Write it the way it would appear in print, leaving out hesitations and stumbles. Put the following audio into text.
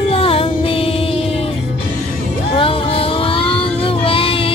Love me. All the way.